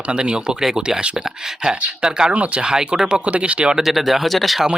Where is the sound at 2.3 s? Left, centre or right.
Right.